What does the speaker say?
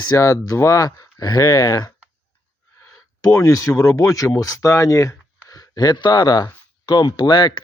52Г. Повністю в робочому стані. Гітара комплект.